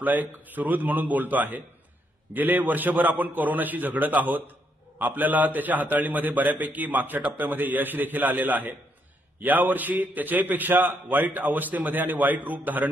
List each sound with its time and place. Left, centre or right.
0.0 s a man's voice: right